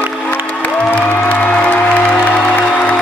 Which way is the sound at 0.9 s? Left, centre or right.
Left.